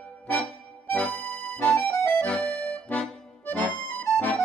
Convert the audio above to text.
(no speech)